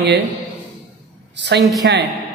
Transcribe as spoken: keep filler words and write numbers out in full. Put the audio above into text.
संख्याएं।